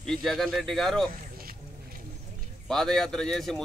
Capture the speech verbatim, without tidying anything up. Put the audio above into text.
ఈ జగన్ రెడ్డి గారు పాదయాత్ర చేసి.